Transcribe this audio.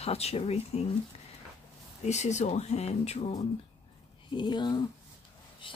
Touch everything. This is all hand drawn here.